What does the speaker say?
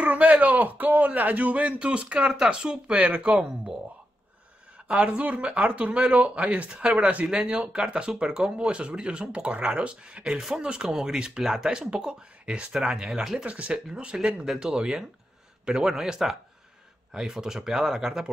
Melo con la Juventus, carta super combo. Arthur Melo, ahí está el brasileño, carta super combo, esos brillos son un poco raros. El fondo es como gris plata, es un poco extraña, ¿eh? Las letras que no se leen del todo bien, pero bueno, ahí está. Ahí photoshopeada la carta, por